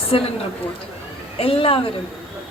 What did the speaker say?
Excellent report. എല്ലാവരും.